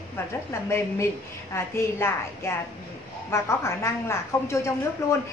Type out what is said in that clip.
và rất là mềm mịn, thì lại và có khả năng là không trôi trong nước luôn.